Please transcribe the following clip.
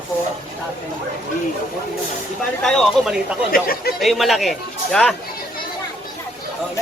Di bali tayo, ako maliit ako. Hindi ako. Eh, yung malaki. Ya?